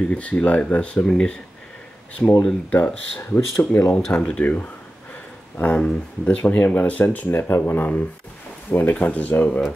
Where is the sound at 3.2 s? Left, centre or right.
Left.